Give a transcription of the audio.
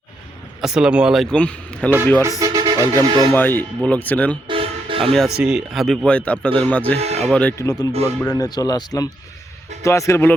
আসসালামু আলাইকুম, hello viewers, welcome to my blog channel. আমি আছি হাবিব ওয়াহিদ, আপনাদের মাঝে আবার একটি নতুন ব্লগ ভিডিও নিয়ে চলে আসলাম। তো আজকের ব্লগ।